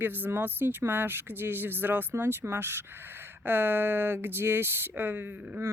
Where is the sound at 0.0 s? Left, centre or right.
Right.